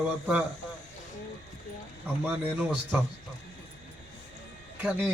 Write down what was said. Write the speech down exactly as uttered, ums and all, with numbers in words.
తర్వాత అమ్మ నేను వస్తాం. కానీ.